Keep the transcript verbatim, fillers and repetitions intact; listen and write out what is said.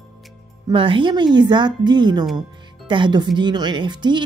ما هي ميزات دينو؟ تهدف دينو إن إف تي.